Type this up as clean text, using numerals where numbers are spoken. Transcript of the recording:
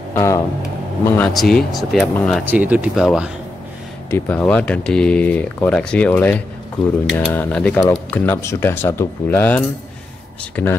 Mengaji, setiap mengaji itu di bawah dan dikoreksi oleh gurunya. Nanti kalau genap sudah 1 bulan,